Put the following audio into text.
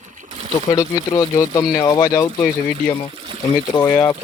તો ખેડૂત મિત્રો, જો તમને અવાજ આવતો હોય છે વિડીયોમાં, તો મિત્રો એ આ.